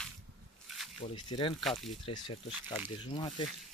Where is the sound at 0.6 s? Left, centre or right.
Centre.